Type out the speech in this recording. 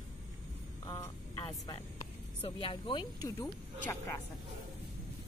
as well. So we are going to do Chakrasana.